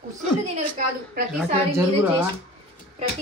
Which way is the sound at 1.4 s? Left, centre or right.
Centre.